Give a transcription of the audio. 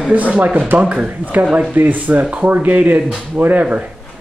This is like a bunker. It's got like this corrugated whatever.